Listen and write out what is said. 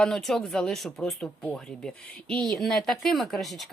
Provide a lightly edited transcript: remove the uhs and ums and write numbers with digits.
Баночок залишу просто в погрібі. І не такими кришечками.